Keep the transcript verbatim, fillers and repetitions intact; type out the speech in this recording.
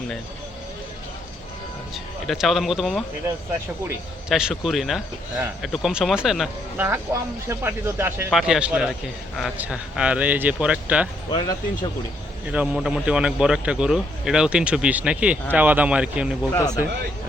নেন। আচ্ছা, এটা চাওয়া দাম কত মামা? এটা চারশো কুড়ি। চারশো কুড়ি না? হ্যাঁ। একটু কম সম আছে না? না, কম সে পার্টি যদি আসে। পার্টি আসলে আর কি। আচ্ছা, আর এই যে পরেরটা? পরেরটা তিনশো কুড়ি। এটা মোটামুটি অনেক বড় একটা গরু, এটাও তিনশো বিশ নাকি? হ্যাঁ। চাওয়া দাম আর কি উনি বলতেছে।